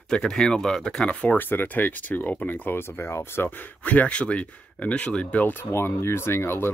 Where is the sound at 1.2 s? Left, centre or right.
Left.